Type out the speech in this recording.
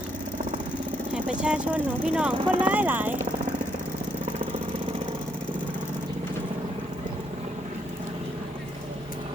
ให้ประชาชนเนาะพี่น้องคนหลายหลาย